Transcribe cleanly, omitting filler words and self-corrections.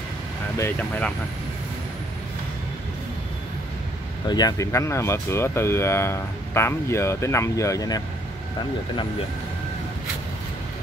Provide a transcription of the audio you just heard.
AB 125 ha. Thời gian tiệm Khánh mở cửa từ 8 giờ tới 5 giờ nha anh em, 8 giờ tới 5 giờ.